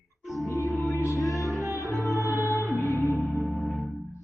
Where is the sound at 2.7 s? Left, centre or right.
Left.